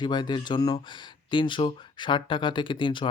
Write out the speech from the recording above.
ভাইদের জন্য 360 টাকা থেকে 300।